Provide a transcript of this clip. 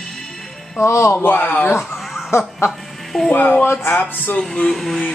Oh my God. Wow. What? Absolutely.